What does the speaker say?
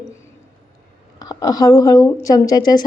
हळूहळू चमच्याच्या.